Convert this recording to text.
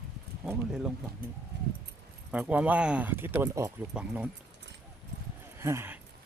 โอ้เลยลงฝั่งนี้ หมายความว่าทิศตะวันออกอยู่ฝั่งโน้น